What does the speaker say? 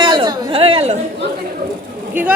গেল, হয়ে গেল। কি গো?